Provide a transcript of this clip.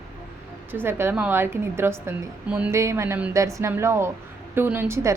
చూసారు కదా, మా వారికి నిద్ర వస్తుంది. ముందే మనం దర్శనంలో 2 నుంచి.